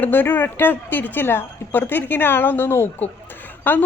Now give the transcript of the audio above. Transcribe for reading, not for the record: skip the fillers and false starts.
ഒരു ഒറ്റ തിരിച്ചില്ല, ഇപ്പുറത്തിരിക്കുന്ന ആളൊന്ന് നോക്കും. അത്.